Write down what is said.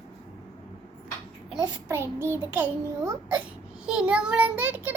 ഇവിടെ സ്പ്രെഡ് ചെയ്ത് കഴിഞ്ഞു. ഇനി നമ്മൾ എന്താ എടുക്കണം?